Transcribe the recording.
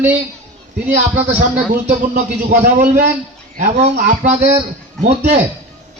তিনি আপনাদের সামনে গুরুত্বপূর্ণ কিছু কথা বলবেন এবং আপনাদের মধ্যে।